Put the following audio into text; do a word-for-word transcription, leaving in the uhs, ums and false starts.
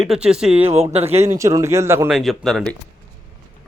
Wait వచ్చేసి ఒకటిన్నర KG నుంచి రెండు కేజీల దాకా ఉన్నాయని చెప్తున్నారండి.